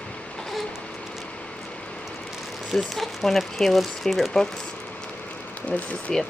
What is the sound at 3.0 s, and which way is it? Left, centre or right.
Speech, centre.